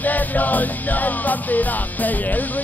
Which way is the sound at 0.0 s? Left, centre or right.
Left.